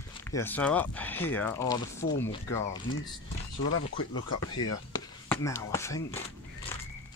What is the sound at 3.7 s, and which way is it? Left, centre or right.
Speech, left.